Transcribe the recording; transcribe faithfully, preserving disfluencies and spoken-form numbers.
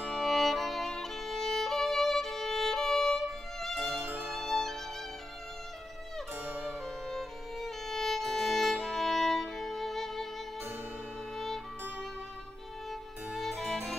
(no speech)